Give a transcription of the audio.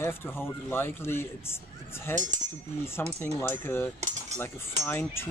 Have to hold it lightly. It has to be something like a fine.